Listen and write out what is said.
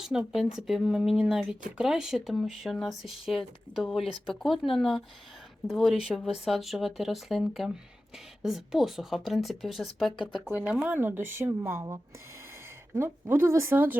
В принципі, мені навіть і краще, тому що у нас ще доволі спекотно на дворі, щоб висаджувати рослинки. З посуха, в принципі, вже спеки такої нема, але дощів мало. Ну, буду висаджувати.